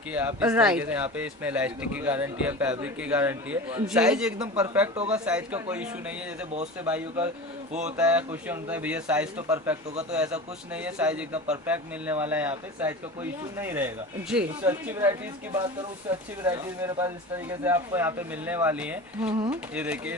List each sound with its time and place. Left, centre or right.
0.1 s a man's voice: centre